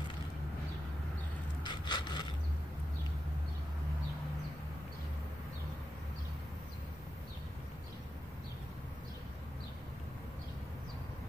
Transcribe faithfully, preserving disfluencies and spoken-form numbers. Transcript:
(no speech)